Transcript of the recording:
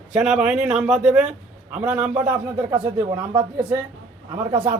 সেনাবাহিনী নাম্বার দেবে, আমরা নাম্বারটা আপনাদের কাছে দেবো। নাম্বার দিয়েছে আমার কাছে।